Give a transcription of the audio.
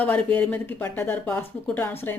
వారి పేరు మీదకి పట్టాదారు పాస్బుక్ ట్రాన్స్ఫర్.